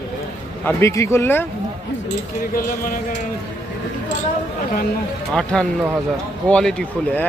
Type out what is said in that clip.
আর বিক্রি করলে? বিক্রি করলে মনে করেন 58। 58,000। Quality full.